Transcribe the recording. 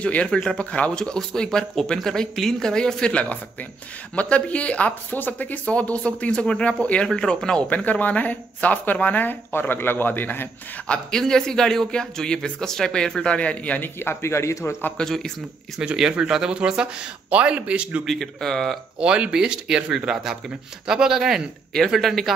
जो air filter आपका खराब हो चुका है उसको एक बार ओपन करवाइए, क्लीन करवाइए और फिर लगा सकते हैं। मतलब ये आप सोच सकते हैं कि 100, 200, 300 किलोमीटर में आपको एयर फिल्टर अपना ओपन करवाना है, साफ करवाना है और लगवा देना है। अब इन जैसी गाड़ियों क्या जो ये विस्कस टाइप का एयर फिल्टर, यानी कि आपकी गाड़ी थोड़ा आपका जो इसमें जो एयर फिल्टर आता है वो थोड़ा सा oil based lubricate, oil based air filter आता है आपके में। तो आपको क्या करना है, एयर फिल्टर निकाल।